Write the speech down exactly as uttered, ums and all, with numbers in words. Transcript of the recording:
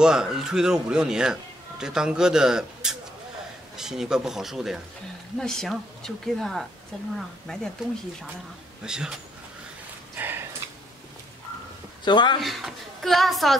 一出去都是五六年，这当哥的心里怪不好受的呀。那行，就给他在路上买点东西啥的啊。那行。翠花，哥嫂。